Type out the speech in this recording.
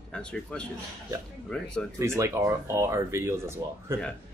Answer your questions. Yeah. All right. So please like all our videos as well. Yeah.